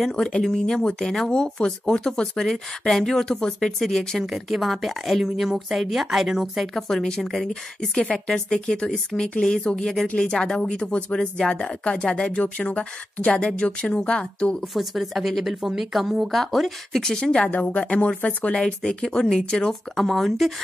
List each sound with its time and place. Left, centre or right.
0.0 s speech: centre
10.9 s speech: left
11.1 s speech: centre
14.7 s speech: centre
17.2 s speech: centre
17.5 s speech: left; by 20.5 s centre